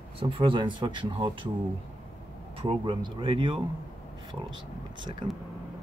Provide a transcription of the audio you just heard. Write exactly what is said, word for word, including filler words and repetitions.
Some further instruction how to program the radio follows in one second.